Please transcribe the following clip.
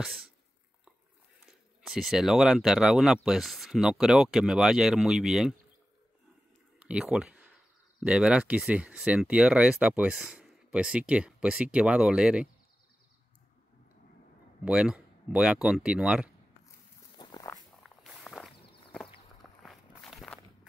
Si se logra enterrar una, pues no creo que me vaya a ir muy bien. Híjole. De veras que si se entierra esta, pues sí que va a doler, ¿eh? Bueno, voy a continuar.